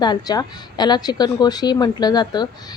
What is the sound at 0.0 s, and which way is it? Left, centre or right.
A woman's voice, centre.